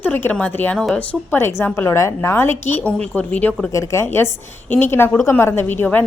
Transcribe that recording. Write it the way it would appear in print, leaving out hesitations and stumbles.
துரைக்கிற மாதிரியான ஒரு சூப்பர் எக்ஸாம்பிளோட நாளைக்கு உங்களுக்கு ஒரு வீடியோ கொடுக்க இருக்கேன். எஸ், இன்றைக்கி நான் கொடுக்க மறந்த வீடியோவை.